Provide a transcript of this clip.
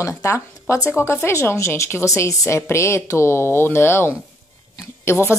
Tá? Pode ser qualquer feijão, gente, que vocês é preto ou não. Eu vou fazer.